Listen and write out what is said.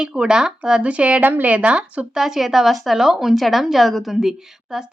కూడా రద్దు చేయడం లేదా సుప్తాచేతావస్థలో ఉంచడం జరుగుతుంది.